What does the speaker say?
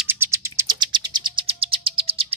(no speech)